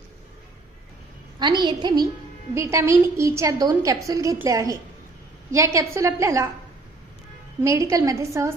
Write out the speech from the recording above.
आणि येथे मी व्हिटॅमिन ईच्या 2 कॅप्सूल घेतल्या आहे. या कॅप्सूल आपल्याला मेडिकलमध्ये सहज.